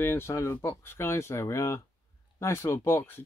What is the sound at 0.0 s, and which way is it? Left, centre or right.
Speech, left.